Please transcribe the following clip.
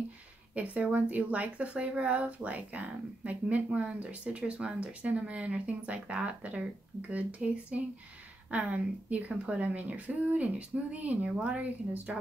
If they're ones that you like the flavor of, like mint ones or citrus ones or cinnamon or things like that that are good tasting, you can put them in your food, in your smoothie, in your water. You can just drop